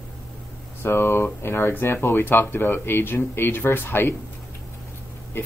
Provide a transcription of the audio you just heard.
So in our example, we talked about age versus height. If